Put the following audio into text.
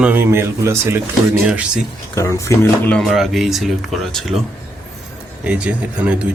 আমি মেলগুলো সিলেক্ট করে নিয়ে আসছি, কারণ ফিমেলগুলো আমার আগেই সিলেক্ট করা ছিল। এই যে এখানে দুই।